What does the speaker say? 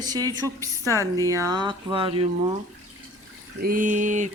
Şeyi çok pislendi ya akvaryumu.